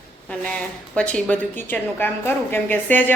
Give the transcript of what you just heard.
અને પછી બધું કિચનનું કામ કરું, કેમ કે સેજ.